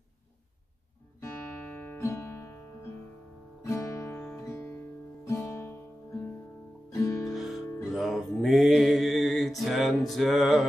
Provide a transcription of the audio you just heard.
Love me tender,